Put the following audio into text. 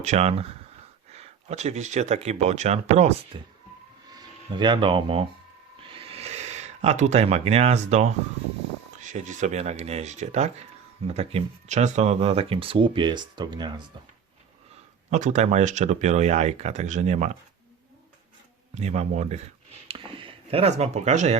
Bocian. Oczywiście taki bocian prosty. Wiadomo. A tutaj ma gniazdo. Siedzi sobie na gnieździe, tak? Często na takim słupie jest to gniazdo. No tutaj ma jeszcze dopiero jajka, także nie ma młodych. Teraz wam pokażę, jak